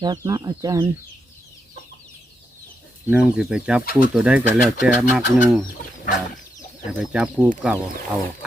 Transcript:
จักเนาะอาจารย์ หนึ่งสิไปจับคู่ตัวใดก็แล้วแต่มักหนึ่ง ครับ ให้ไปจับคู่เก่าเอา